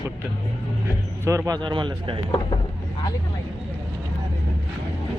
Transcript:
फक्त चोर बाजार म्हणल्यास काय?